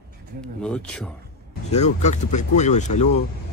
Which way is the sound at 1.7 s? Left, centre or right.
Left.